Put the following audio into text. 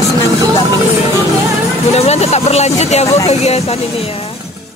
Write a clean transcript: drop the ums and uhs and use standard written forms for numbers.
Senang juga mengisi. Mudah-mudahan tetap berlanjut ya Bu kegiatan ini ya.